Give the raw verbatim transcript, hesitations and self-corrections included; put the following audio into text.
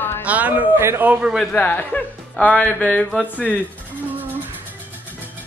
On and over with that. All right, babe, let's see.